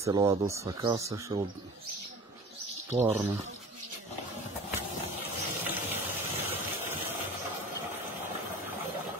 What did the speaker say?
Se l-au adus acasă și îl toarnă.